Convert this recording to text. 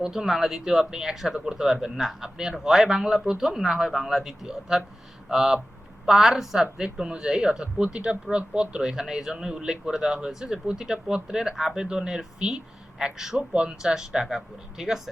প্রথম, বাংলা দ্বিতীয় আপনি একসাথে করতে পারবেন না। আপনি আর হয় বাংলা প্রথম, না হয় বাংলা দ্বিতীয়, অর্থাৎ পার সাবজেক্ট অনুযায়ী, অর্থাৎ প্রতিটা পত্র এখানে এই জন্যই উল্লেখ করে দেওয়া হয়েছে যে প্রতিটা পত্রের আবেদনের ফি 150 টাকা করে, ঠিক আছে।